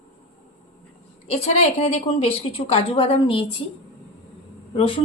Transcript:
এছাড়া এখানে দেখুন বেশ কিছু কাজু বাদাম নিয়েছি, রসুন।